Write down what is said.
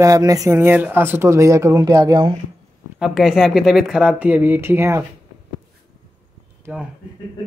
मैं अपने सीनियर आशुतोष भैया के रूम पे आ गया हूँ। अब कैसे हैं? आपकी तबीयत ख़राब थी अभी, ठीक हैं आप? क्यों?